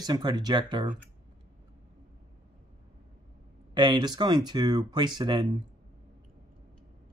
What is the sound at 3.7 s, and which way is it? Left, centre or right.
Speech, centre.